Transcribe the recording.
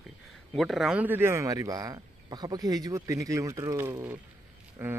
ଗୋଟେ ରାଉଣ୍ଡ ଯଦି ଆମେ ମାରିବା, ପାଖାପାଖି ହେଇଯିବ 3 କିଲୋମିଟର।